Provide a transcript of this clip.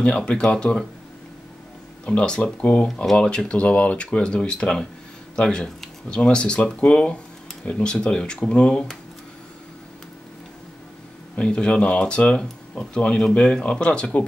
Aplikátor tam dá slepku a váleček to zaválečkuje z druhé strany. Takže vezmeme si slepku, jednu si tady odškubnu. Není to žádná láce v aktuální době, ale pořád se koupí.